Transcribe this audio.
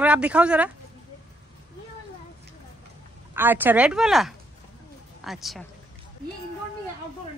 आप दिखाओ जरा। अच्छा, रेड वाला। अच्छा, ये इंडोर नहीं है, आउटडोर।